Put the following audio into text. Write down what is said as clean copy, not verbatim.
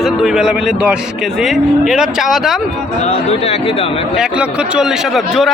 দুই বেলা মিলে 10 কেজি। এটা চাওয়া দাম? দুইটা একই দাম, 1,40,000 জোড়া।